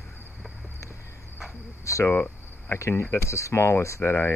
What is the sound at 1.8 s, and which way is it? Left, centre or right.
Speech, left.